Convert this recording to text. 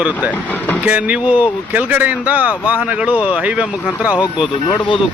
ಬರುತ್ತೆ. ನೀವು ಕೆಳಗಡೆಯಿಂದ ವಾಹನಗಳು ಹೈವೇ ಮುಖಾಂತರ ಹೋಗ್ಬೋದು, ನೋಡ್ಬೋದು.